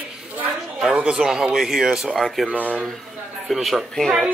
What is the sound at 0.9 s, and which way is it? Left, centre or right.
Speech, centre.